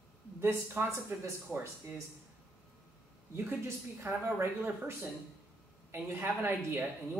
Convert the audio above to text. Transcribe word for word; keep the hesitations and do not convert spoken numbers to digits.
This concept of this course is you could just be kind of a regular person and you have an idea and you